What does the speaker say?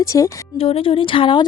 জোরে জোরে ঝাড়াও।